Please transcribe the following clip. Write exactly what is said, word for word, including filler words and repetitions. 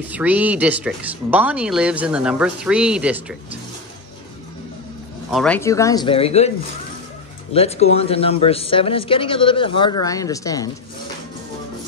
Three districts. Bonnie lives in the number three district. All right, you guys, very good. Let's go on to number seven. It's getting a little bit harder, I understand.